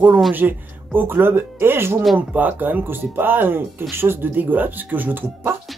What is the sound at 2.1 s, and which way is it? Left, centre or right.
Speech, right.